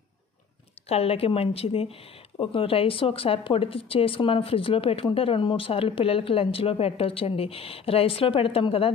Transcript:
కళ్ళకి మంచిది. ఒక రైస్ ఒకసారి పొడి చేసుకుని మనం ఫ్రిడ్జ్లో పెట్టుకుంటే 2-3 సార్లు పిల్లలకి లంచ్లో పెట్టవచ్చండి. రైస్లో పెడతాం కదా.